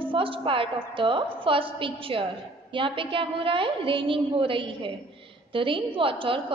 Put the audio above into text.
First part of the first picture, यहाँ पे क्या हो रहा है? रेनिंग हो रही है। The rain water.